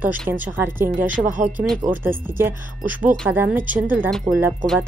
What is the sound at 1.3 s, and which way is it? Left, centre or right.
Speech, right.